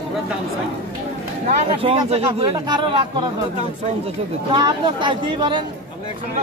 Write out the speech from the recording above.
না না, ঠিক আছে কাকু, এটা কারো রাগ করার দরকার না, আপনি চাইতেই পারেন।